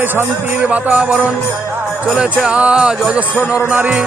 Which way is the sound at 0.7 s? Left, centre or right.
Right.